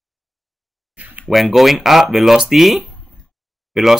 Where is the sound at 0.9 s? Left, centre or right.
Right.